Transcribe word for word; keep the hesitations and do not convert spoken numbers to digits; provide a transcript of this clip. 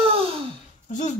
This is